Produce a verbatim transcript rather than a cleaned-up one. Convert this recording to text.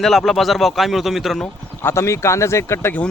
कांद्याला आपला बाजारभाव काय मिळतो मित्रांनो? आता मी कांद्याचा एक कट्टा घेऊन.